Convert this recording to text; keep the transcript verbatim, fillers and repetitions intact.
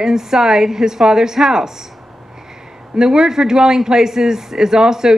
Inside his father's house. And the word for dwelling places is also